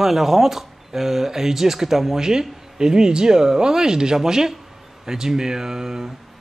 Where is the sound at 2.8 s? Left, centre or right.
Right.